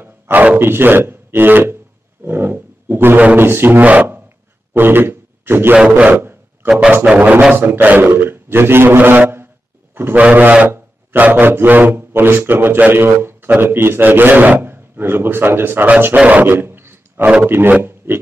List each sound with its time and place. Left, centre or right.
0.0 s speech: right
2.2 s wild animals: right
3.3 s a man's voice: right
6.8 s speech: right
7.5 s a man's voice: right
16.5 s a sound: right
17.4 s a man's voice: right
17.8 s a sound: right